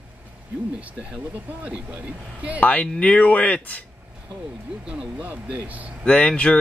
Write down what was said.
You missed a hell of a party, buddy. I knew it! Oh, you're gonna love this. The injury.